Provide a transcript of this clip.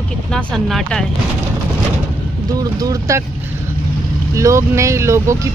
कितना सन्नाटा है, दूर दूर तक लोग नहीं, लोगों की।